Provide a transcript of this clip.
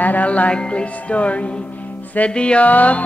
Had a likely story, said the officer.